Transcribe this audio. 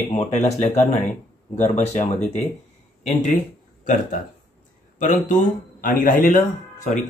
Motile असल्या कारणाने गर्भाशयामध्ये ते एंट्री करतात. परंतु आणि राहिलेलं, सॉरी.